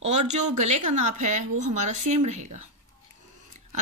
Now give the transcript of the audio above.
और जो गले का नाप है वो हमारा सेम रहेगा।